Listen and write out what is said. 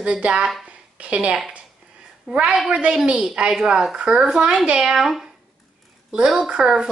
The dot connect. Right where they meet, I draw a curved line down, little curved